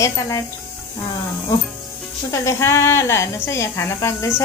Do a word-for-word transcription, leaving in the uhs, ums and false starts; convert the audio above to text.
यता लाइट उता देखा। ल हेर्नुहोस् है, यहाँ खाना पाक्दैछ।